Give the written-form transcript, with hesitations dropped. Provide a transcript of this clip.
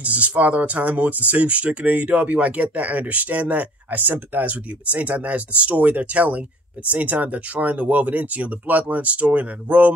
Is his father all the time. Oh, it's the same shtick in AEW. I get that. I understand that. I sympathize with you. But at the same time, that is the story they're telling. But at the same time, they're trying to wove it into, the Bloodline story and then Roman.